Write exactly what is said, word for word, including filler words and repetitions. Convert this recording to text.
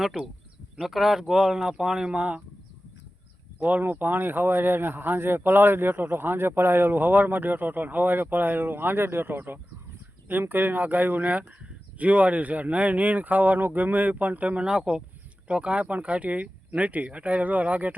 નહોતું. નકરા જ ગોળના પાણીમાં, ગોળનું પાણી સવારે ને સાંજે પલાળી દેતો હતો. સાંજે પલાળેલું સવારમાં દેતો હતો અને સવારે પલાળેલું સાંજે દેતો હતો. એમ કરીને આ ગાયોને જીવાડી છે. નહીં નીણ ખાવાનું ગમે એ પણ તમે નાખો તો કાંઈ પણ ખાતી નથી. અત્યારે જો રાગે.